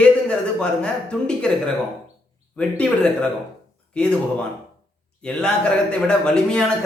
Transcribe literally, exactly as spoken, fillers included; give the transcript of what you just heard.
கேதுங்கிறது பாருங்க, துண்டிக்கிற கிரகம், வெட்டி விடுற கிரகம் கேது பகவான். எல்லா கிரகத்தை விட வலிமையான.